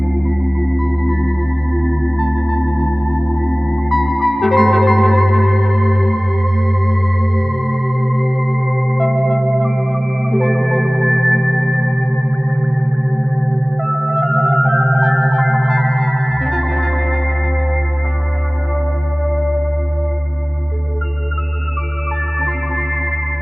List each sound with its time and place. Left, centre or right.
0.1 s organ: centre
13.8 s music: centre
19.3 s music: centre
22.4 s music: centre